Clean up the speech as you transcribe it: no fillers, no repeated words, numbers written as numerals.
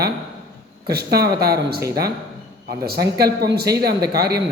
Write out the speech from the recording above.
கிருஷ்ணாவதாரம் செய்தான். அந்த சங்கல்பம் செய்து அந்த காரியம்.